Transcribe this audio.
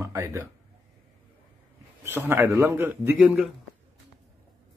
Aïda, soxna Aïda, lan nga? Jigéen nga.